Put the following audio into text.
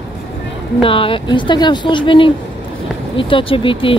Na Instagram službeni i to će biti.